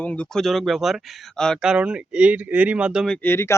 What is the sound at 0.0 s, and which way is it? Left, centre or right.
Speech, left.